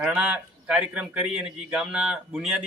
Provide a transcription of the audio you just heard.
ધરણા કાર્યક્રમ કરી અને જે ગામના બુનિયાદી.